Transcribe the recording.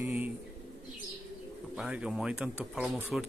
Lo que pasa es que como hay tantos palomos sueltos.